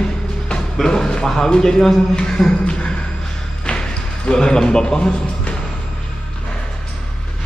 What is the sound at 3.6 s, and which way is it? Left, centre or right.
Speech, left.